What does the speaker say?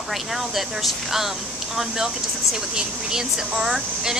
Right now that there's on milk, it doesn't say what the ingredients are in.